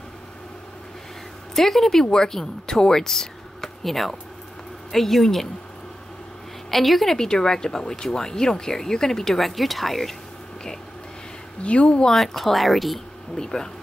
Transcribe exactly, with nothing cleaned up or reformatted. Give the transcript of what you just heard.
They're gonna be working towards, you know, a union. And you're gonna be direct about what you want. You don't care. You're gonna be direct. You're tired. Okay. You want clarity, Libra.